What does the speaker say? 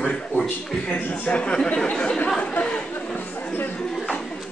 Очень. Приходите.